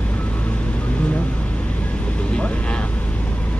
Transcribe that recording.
You know? I believe they have.